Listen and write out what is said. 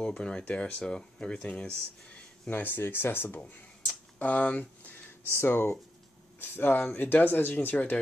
Open right there, so everything is nicely accessible. It does, as you can see right there,